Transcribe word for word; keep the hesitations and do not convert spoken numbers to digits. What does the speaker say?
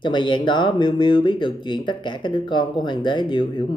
Trong thời gian đó, Miu Miu biết được chuyện tất cả các đứa con của hoàng đế đều yểu.